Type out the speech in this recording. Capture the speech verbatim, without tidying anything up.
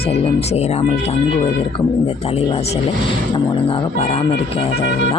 செல்வம் சேராமல் தங்குவதற்கும் இந்த தலைவாசலை நம்ம ஒழுங்காக பராமரிக்காதது தான்.